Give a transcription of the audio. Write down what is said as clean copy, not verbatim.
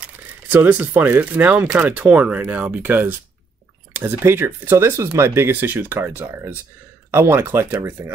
So this is funny. Now I'm kind of torn right now because as a Patriot, so this was my biggest issue with Card Czar is I want to collect everything.